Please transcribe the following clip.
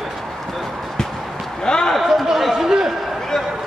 Gel.